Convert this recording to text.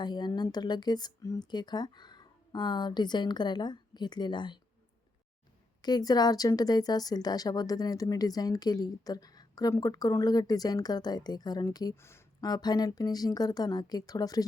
आहे आणि नंतर लगेच केक हा डिझाईन करायला घेतलेला आहे. केक जर अर्जंट द्यायचा असेल तर अशा पद्धतीने तुम्ही डिझाईन केली तर क्रमकट करून लगेच डिझाईन करता येते, कारण की फायनल फिनिशिंग करताना केक थोडा फ्रीज.